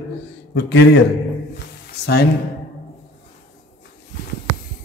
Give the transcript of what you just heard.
Your career sign.